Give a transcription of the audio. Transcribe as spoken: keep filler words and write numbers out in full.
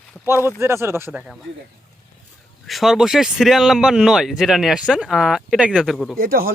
তো পরবর্তী যেটা আছে দর্শক দেখে আমরা। সর্বশেষ সিরিয়াল নাম্বার নয় যেটা নিয়ে আসছেন, এটা কি জাতের গরু? এটা।